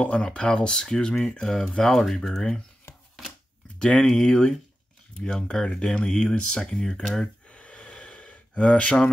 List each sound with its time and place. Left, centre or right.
0.0 s speech: left
1.9 s speech: centre
3.8 s speech: centre
7.4 s gasp: left